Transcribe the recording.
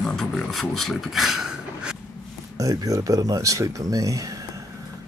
I'm probably going to fall asleep again. I hope you had a better night's sleep than me.